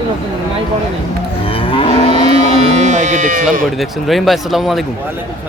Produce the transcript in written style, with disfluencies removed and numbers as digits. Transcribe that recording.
রহিম ভাইকে দেখছিলাম, গড়ি দেখছেন। রহিম ভাই, আসসালামু আলাইকুম।